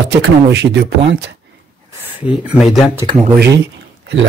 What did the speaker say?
Technologie de pointe في ميدان التكنولوجي.